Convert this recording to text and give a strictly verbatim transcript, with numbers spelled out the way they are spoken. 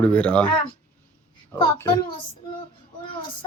వేరా? పాప, నువ్వు వస్తు నువ్వు వస్తా.